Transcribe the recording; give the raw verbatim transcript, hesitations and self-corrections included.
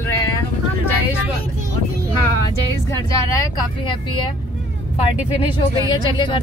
रहे हैं जयेश, हाँ जयेश घर जा रहा है, काफी हैप्पी है। पार्टी फिनिश हो गई है, चलिए घर।